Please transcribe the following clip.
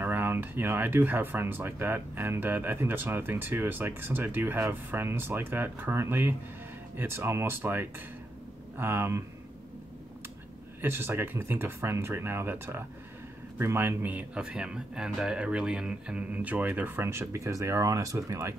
Around. You know, I do have friends like that, and I think that's another thing too, is like, since I do have friends like that currently, it's almost like it's just like I can think of friends right now that remind me of him, and I really enjoy their friendship because they are honest with me like